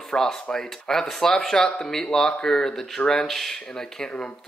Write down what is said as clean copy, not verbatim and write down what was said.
Frostbite. I have the Slapshot, the Meat Locker, the Drench, and I can't remember.